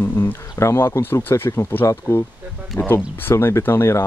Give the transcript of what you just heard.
Rámová konstrukce je všechno v pořádku, je to silný bytelný rám.